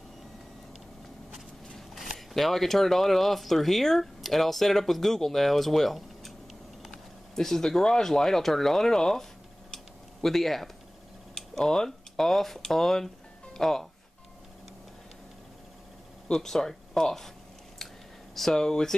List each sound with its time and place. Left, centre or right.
2.0 s speech: centre
10.2 s speech: centre
16.3 s speech: centre
18.3 s a sound: centre
18.6 s speech: centre